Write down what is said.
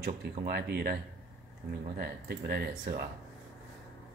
Trục thì không có IP ở đây, thì mình có thể tích vào đây để sửa.